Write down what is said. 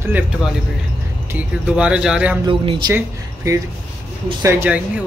Left वाले पे, ठीक है। दोबारा जा रहे हैं हम लोग नीचे, फिर उस साइड जाएंगे।